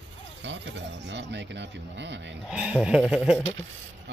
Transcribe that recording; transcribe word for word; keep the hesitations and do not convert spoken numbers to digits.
Talk about not making up your mind.